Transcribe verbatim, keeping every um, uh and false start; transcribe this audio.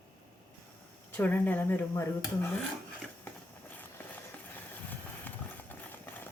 చూడండి ఎలా మీరు మరుగుతుందో.